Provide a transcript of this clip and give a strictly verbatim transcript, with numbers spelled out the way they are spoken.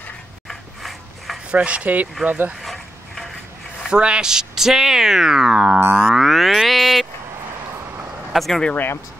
Fresh tape, brother. Fresh tape! That's gonna be ramped.